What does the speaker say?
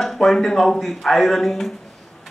Pointing out the irony.